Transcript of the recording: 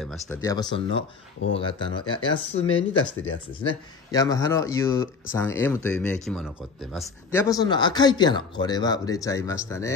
ました。ディアパソンの大型の安めに出してるやつですね。ヤマハの U3M という名機も残ってます。ディアパソンの赤いピアノ、これは売れちゃいましたね。